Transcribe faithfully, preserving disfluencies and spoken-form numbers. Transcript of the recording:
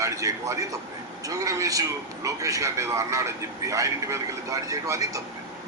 దాడి చేయడం అది తప్పే. జోగి రమేష్ లోకేష్ గారిని ఏదో అన్నాడని చెప్పి ఆయన ఇంటి మీదకి వెళ్ళి దాడి చేయడం అది తప్పే.